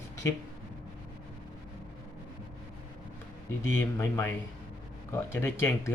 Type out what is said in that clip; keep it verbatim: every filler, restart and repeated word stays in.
คลิป ดีๆ ใหม่ๆ ก็จะได้แจ้งเตือน